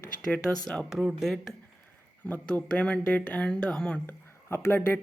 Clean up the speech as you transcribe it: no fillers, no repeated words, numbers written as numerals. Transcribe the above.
Status, approve date ಮತ್ತು payment date and amount, apply date.